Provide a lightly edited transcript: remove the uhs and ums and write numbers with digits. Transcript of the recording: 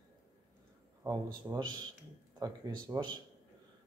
Havlusu var. Takviyesi var.